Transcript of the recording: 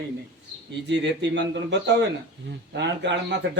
નહીં, એ જે રેતીમાં તને બતાવે ને, કારણ કે આણ માથે.